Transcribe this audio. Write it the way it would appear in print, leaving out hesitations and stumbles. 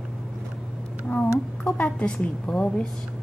Oh, go back to sleep, Bubbies.